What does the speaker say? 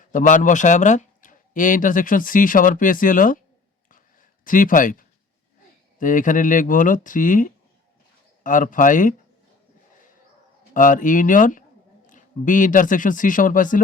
তো মান বসায় আমরা A intersection C সমান পেয়েছি হলো 3 5। তো এখানে লিখবো হলো 3 আর 5, আর union B intersection C সমান পাইছিল।